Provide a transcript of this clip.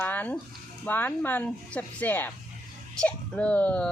าน หวานมันแซ่บๆ เชะเล